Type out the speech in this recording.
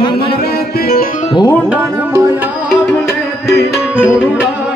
મરેતી હોંડણ માયા ભૂલેતી.